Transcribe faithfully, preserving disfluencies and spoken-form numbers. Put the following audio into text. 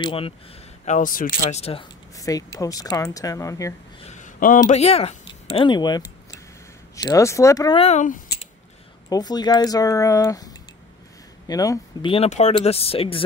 Everyone else who tries to fake post content on here. Um, but yeah, anyway, just flipping around. Hopefully you guys are, uh, you know, being a part of this exhibit.